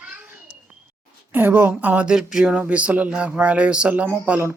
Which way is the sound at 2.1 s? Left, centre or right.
Centre.